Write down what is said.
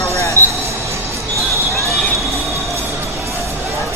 Red.